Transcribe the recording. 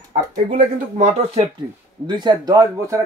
আর এগুলো কিন্তু motor safety 2 4 10 বছর।